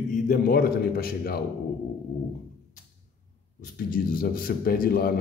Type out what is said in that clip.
E demora também para chegar os pedidos, né? Você pede lá.